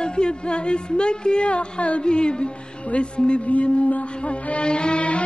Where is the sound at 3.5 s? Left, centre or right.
Left.